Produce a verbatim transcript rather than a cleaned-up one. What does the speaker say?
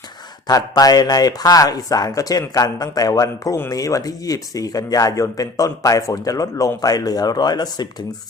ถัดไปในภาคอีสานก็เช่นกันตั้งแต่วันพรุ่งนี้วันที่ ยี่สิบสี่ กันยายนเป็นต้นไปฝนจะลดลงไปเหลือร้อยละสิบถึง